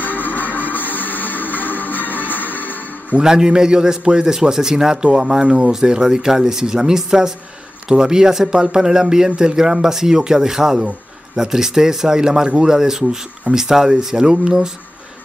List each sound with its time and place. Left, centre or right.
0.0 s music: left
3.2 s a man's voice: centre